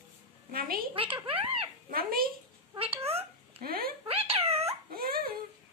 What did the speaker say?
Mummy, mummy.